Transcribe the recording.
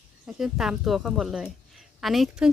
ขึ้นตามตัวเขาหมดเลย อันนี้เพิ่ง